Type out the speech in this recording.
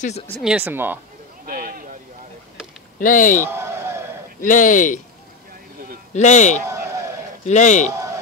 这是念什么？累累累累累。